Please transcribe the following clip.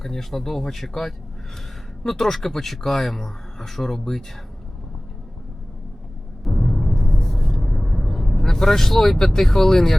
Звісно, довго чекати. Ну, трошки почекаємо. А що робити? Не пройшло і 5 хвилин, як.